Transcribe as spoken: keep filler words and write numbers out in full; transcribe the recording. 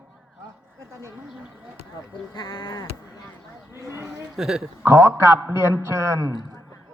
ขอบคุณค่ะ ขอกลับเรียนเชิญ